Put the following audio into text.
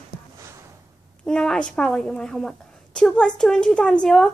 You know what? I should probably do my homework. 2 plus 2 and 2 times 0.